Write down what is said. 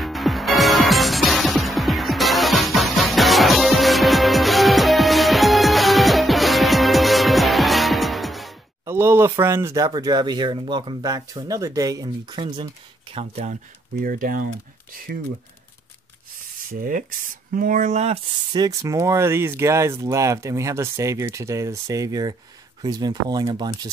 Alola friends, Dapper Drabby here, and welcome back to another day in the Crimson Countdown. We are down to six more left. Six more of these guys left, and we have the Savior today, the Savior who's been pulling a bunch of